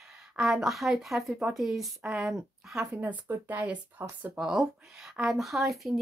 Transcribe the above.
I hope everybody's having as good day as possible. Hi if you're